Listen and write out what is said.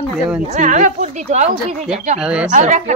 દેવનસિંહ. હવે પૂર દીધું, આવું ઊભી થઈ જા. હવે.